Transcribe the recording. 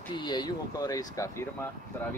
Je juhokorejská firma, ktorá